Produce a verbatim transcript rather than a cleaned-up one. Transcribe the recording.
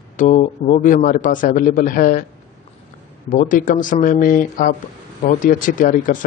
तो वो भी हमारे पास अवेलेबल है। बहुत ही कम समय में आप बहुत ही अच्छी तैयारी कर सकते।